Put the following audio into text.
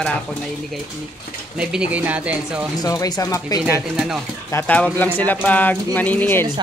Raffle na ibinigay natin. So okay sa McFit hindi natin ano. Tatawag lang sila pag maniningil.